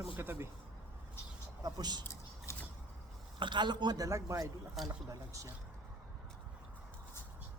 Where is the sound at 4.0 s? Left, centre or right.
Right.